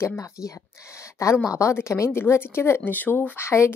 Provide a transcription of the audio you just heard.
تتجمع فيها. تعالوا مع بعض كمان دلوقتي كده نشوف حاجة.